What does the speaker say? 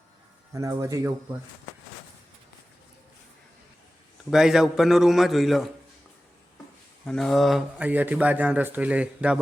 અને હવે જઈએ ઉપર. તો ગાઈઝ, આ ઉપરનો રૂમ જોઈ લો અને અહીંયાથી બહાર જવાનો રસ્તો, એટલે ધાબા.